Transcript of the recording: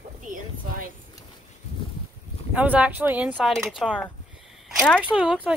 The inside. I was actually inside a guitar. It actually looks like.